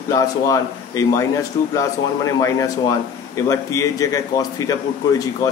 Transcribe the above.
Plus one, এই -2 plus 1 মানে -1। এবার টি এর জায়গায় cos theta put করেছি, কস।